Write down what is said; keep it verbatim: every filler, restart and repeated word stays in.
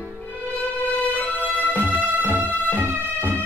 (no speech)